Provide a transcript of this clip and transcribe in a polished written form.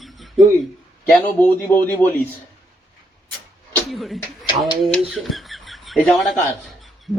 তুই কেন বৌদি বৌদি বলিস? এই জামাটা কার?